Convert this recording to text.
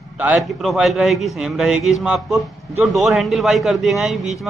Tyre की profile रहेगी same रहेगी। इसमें आपको जो डोर हैंडल भाई कर दिए गए हैं बीच में।